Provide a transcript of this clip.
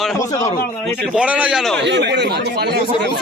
বসে ধরো। পড়ে না জানো।